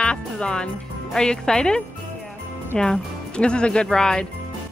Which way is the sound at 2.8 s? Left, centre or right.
Left.